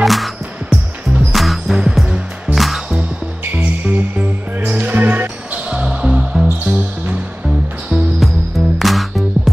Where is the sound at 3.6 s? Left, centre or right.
Right.